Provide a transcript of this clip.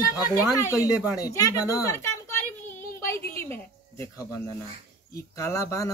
भगवान कइले बाड़े, ठीक बा ना? जाके दूसर काम करी मुंबई दिल्ली में। देख वंदना, ई काला बा ना।